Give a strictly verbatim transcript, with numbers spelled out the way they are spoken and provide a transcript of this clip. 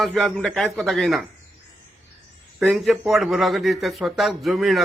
बिवास म्हणटा कांयच कोताक येना. तेंचे पोट भरपा खातीर ते स्वताक जमीन.